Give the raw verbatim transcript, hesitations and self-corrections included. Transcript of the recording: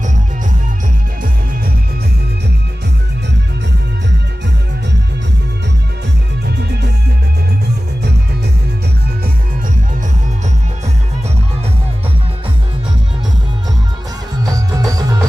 (no speech)